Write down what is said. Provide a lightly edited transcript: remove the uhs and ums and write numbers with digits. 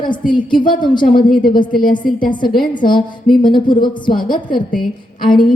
असतील किंवा तुमच्यामध्ये इथे बसलेले असतील, त्या सगळ्यांचं मी मनपूर्वक स्वागत करते आणि.